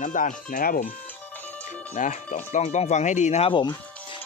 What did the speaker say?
น้ำตาลนะครับผม นะต้องฟังให้ดีนะครับผม